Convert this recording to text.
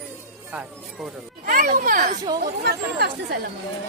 এই উমা, উমা, তুমি তো আসতে চাইলাম।